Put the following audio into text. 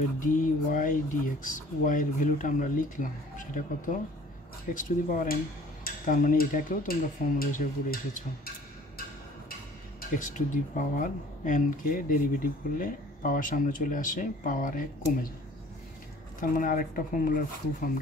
D Y dx, ওয়াইয়ের ভ্যালুটা আমরা লিখলাম, সেটা কত? X to the power n। তার মানে এটাকেও তোমরা ফর্মুলা হিসেবে পড়ে এসেছো। X to the power NK derivative করলে পাওয়ার সামনে চলে আসে, পাওয়ার এক কমে যায়। তার মানে আরেকটা ফর্মুলার প্রুফ আমরা।